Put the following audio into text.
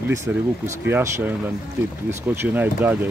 Gliseri vuku skijaša i onda tip je skočio najdalje.